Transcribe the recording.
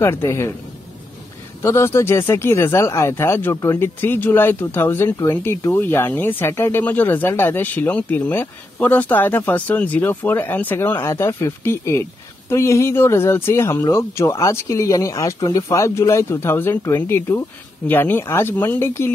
करते हैं। तो दोस्तों जैसे कि रिजल्ट आया था जो 23 जुलाई 2022 यानी सैटरडे में जो रिजल्ट आया था शिलोंग तीर में, वो दोस्तों आया था first one 04 and second one आया था 58। तो यही दो रिजल्ट से हम लोग जो आज के लिए यानी आज 25 जुलाई 2022 यानी आज मंडे के।